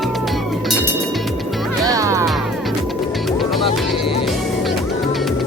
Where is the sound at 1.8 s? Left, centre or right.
Centre.